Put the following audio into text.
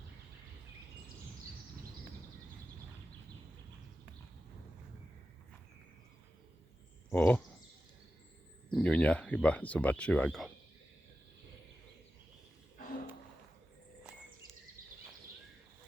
O, Niunia chyba zobaczyła go.